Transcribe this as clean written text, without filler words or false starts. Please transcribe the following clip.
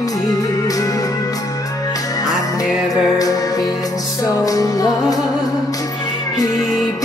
I've never been so loved. He.